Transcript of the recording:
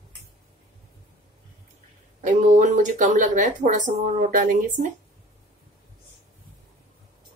अभी मोवन मुझे कम लग रहा है, थोड़ा सा मोवन और डालेंगे इसमें।